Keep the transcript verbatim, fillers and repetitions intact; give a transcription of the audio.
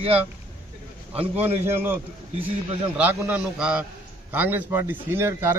అనుకోని విషయంలో PCC president రాకుండా నువ్వు కాంగ్రెస్ పార్టీ సీనియర్ కార్య.